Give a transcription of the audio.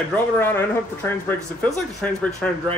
I drove it around, I unhooked the transbrake because it feels like the transbrake's trying to drag